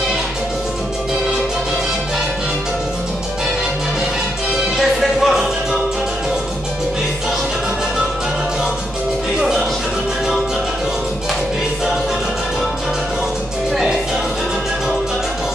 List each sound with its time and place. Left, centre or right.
4.7 s music: centre
9.4 s music: centre